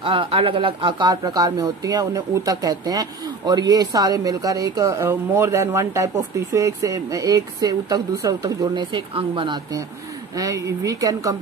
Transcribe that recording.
अलग अलग आकार प्रकार में होती हैं, उन्हें ऊतक कहते हैं। और ये सारे मिलकर एक more than one type of tissue, एक से ऊतक दूसरा ऊतक जोड़ने से एक अंग बनाते हैं। We can.